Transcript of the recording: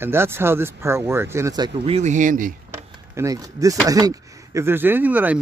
And that's how this part works. And it's like really handy. And I think if there's anything that I